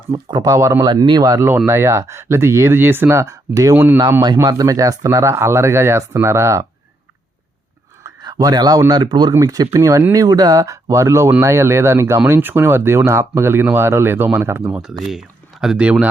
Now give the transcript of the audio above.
కృపావరములు అన్నీ వారిలో ఉన్నాయా? లేదా ఏది చేసినా దేవుని నా మహిమార్థమే చేస్తున్నారా, అల్లరిగా చేస్తున్నారా? వారు ఎలా ఉన్నారు? ఇప్పటివరకు మీకు చెప్పినవన్నీ కూడా వారిలో ఉన్నాయా లేదా అని గమనించుకుని వారు దేవుని ఆత్మ కలిగిన వారో లేదో మనకు అర్థమవుతుంది. అది దేవుని.